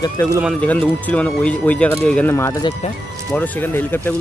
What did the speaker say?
হেলিকপ্টারগুলো মানে যেখান থেকে উঠছিল, মানে ওই জায়গা দিয়ে ওইখানে মাঠ আছে একটা বড়, সেখানে হেলিকপ্টারগুলো।